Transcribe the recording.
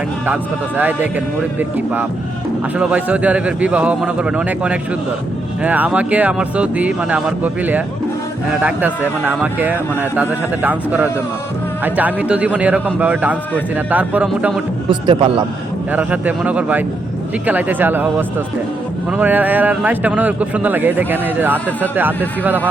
Dance করতেছে। এই দেখেন মুরব্বীর কি ভাব। আসলে ভাই সৌদি আরবের বিবাহ মনে করবেন অনেক অনেক সুন্দর। হ্যাঁ, আমাকে আমার সৌদি মানে আমার কপিলে ডাকতেছে, মানে আমাকে মানে তাদের সাথে ডান্স করার জন্য। আচ্ছা, আমি তো জীবনে এরকম ভাবে ডান্স করছি না, তারপরও মোটামুটি বুঝতে পারলাম। এরার সাথে মনে কর ভাই শিক্ষা লাইতেছে অবস্থা আস্তে মনে করেন এর নাচটা মনে করেন খুব সুন্দর লাগে। এই দেখেন, এই যে হাতের সাথে হাতের সিফা।